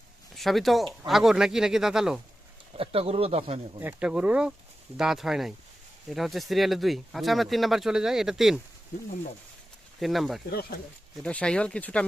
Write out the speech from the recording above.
সবই তো আগর নাকি নাকি দাঁতালো? একটা গরুরও দাঁত হয়নি এখন। একটা গরুরও দাঁত হয় নাই। এটা হচ্ছে সিরিয়ালে 2। আচ্ছা, আমরা 3 নাম্বার চলে যাই। এটা 3। 3 নম্বর। 3 নাম্বার। এটাও শাহিওয়াল। এটা শাহিওয়াল কিছুটা।